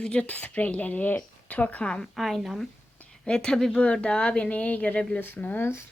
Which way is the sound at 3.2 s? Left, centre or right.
Centre.